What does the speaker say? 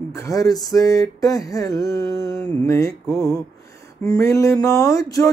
घर से टहलने को मिलना जो।